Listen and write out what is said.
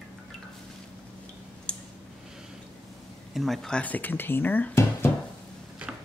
In my plastic container.